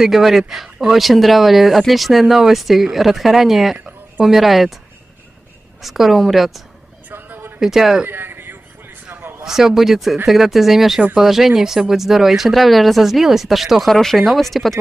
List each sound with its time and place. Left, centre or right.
0.0 s speech: centre
5.8 s speech: centre
7.1 s a sound: right
7.6 s a man's voice: centre
8.1 s a sound: right
9.4 s a man's voice: centre